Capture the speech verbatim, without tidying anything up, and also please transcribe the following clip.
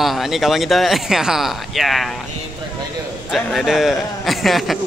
Ha, ni kawan kita. Ya. Ni track rider. Track rider.